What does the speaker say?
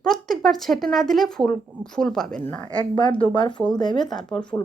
প্রত্যেকবার ছেটে না দিলে ফুল ফুল পাবেন না। একবার দুবার ফুল দেবে, তারপর ফুল।